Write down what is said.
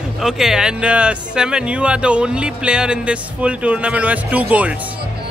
Okay, and Semen, you are the only player in this full tournament who has 2 golds.